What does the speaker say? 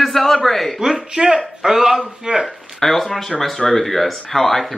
To celebrate with chips. I love chips. I also want to share my story with you guys, how I came